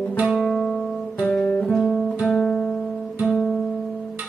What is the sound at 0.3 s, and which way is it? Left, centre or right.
Guitar, centre.